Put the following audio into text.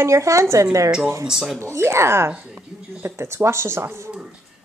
Your hands in there. Draw on the sidewalk. Yeah. But this washes off.